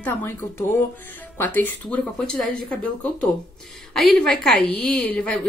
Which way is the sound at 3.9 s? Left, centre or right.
Centre.